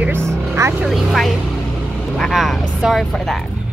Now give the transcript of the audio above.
Actually, if I, wow, sorry for that.